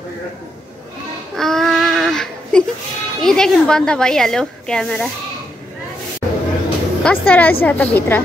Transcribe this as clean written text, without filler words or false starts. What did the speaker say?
यहीँदेखि बन्द भइहाल्यो क्यामेरा। कस्तो रहेछ त भित्र?